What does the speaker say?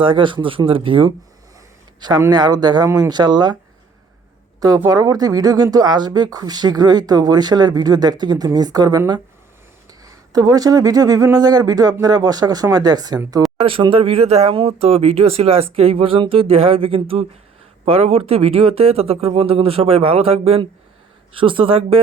জায়গা, সুন্দর সুন্দর ভিউ সামনে আরও দেখাবো ইনশাল্লাহ। তো পরবর্তী ভিডিও কিন্তু আসবে খুব শীঘ্রই। তো বরিশালের ভিডিও দেখতে কিন্তু মিস করবেন না। তো বরিশালের ভিডিও, বিভিন্ন জায়গার ভিডিও আপনারা বর্ষার সময় দেখছেন। তো সুন্দর ভিডিও দেখামু। তো ভিডিও ছিল আজকে এই পর্যন্তই, দেখা হবে কিন্তু পরবর্তী ভিডিওতে। ততক্ষণ পর্যন্ত কিন্তু সবাই ভালো থাকবেন, সুস্থ থাকবেন।